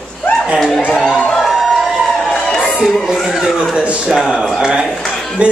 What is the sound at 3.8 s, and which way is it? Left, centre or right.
Speech, right.